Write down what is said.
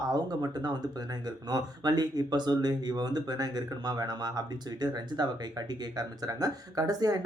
அவங்க மட்டும் தான் வந்து பார்த்தீங்கன்னா இங்க இருக்கணும். மல்லி இப்ப சொல்லு, இவ வந்து பார்த்தீங்கன்னா இங்க இருக்கணுமா வேணாமா அப்படின்னு சொல்லிட்டு ரஞ்சிதாவை கை காட்டி கேட்க ஆரம்பிச்சுறாங்க. கடைசியா என்ன